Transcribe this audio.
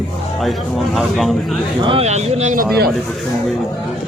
আয়ুষ্মান ভারত বাংলাদেশে বেশি হয়। আর আমাদের পশ্চিমবঙ্গে।